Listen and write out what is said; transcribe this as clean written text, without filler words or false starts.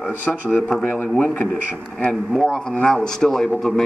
Essentially the prevailing wind condition, and more often than not was still able to